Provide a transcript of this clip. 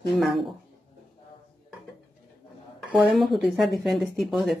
y mango. Podemos utilizar diferentes tipos de